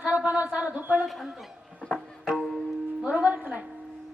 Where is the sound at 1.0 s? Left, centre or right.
Centre.